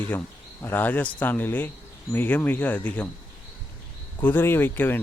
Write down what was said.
அதிகம். ராஜஸ்தானிலே மிக மிக அதிகம். குதிரை வைக்க வேண்டும்.